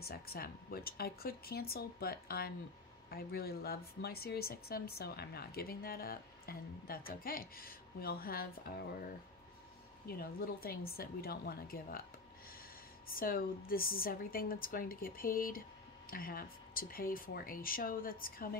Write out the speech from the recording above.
XM, which I could cancel, but I really love my SiriusXM, so I'm not giving that up, and that's okay. We all have our, you know, little things that we don't want to give up. So this is everything that's going to get paid. I have to pay for a show that's coming.